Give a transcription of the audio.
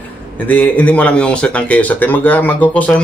Hindi mo alam yung set ng chaos natin. Magkukusa.